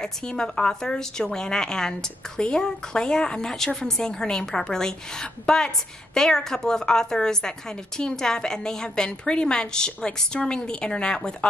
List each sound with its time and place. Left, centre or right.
0.0 s a woman's voice: centre